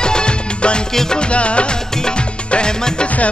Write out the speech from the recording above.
बन के खुदा की रहमत।